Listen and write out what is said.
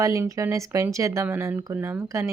వాళ్ళ ఇంట్లోనే స్పెండ్ చేద్దామని అనుకున్నాము. కానీ.